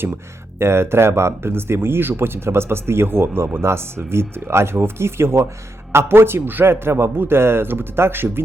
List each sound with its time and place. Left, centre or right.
0.6 s speech: right